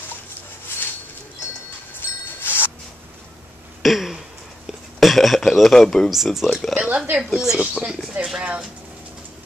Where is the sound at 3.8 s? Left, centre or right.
Centre.